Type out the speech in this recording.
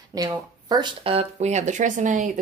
Now, first up, we have the Tresemme.